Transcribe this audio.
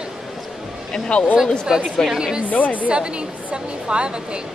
And how old is Bugs Bunny? I have no idea. 70, 75, I think.